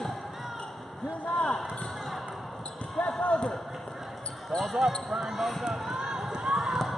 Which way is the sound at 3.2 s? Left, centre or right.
Left.